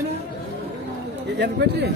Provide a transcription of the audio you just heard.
ఎంత పెట్టి?